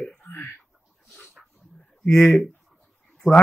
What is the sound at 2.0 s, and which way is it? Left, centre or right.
Speech, left.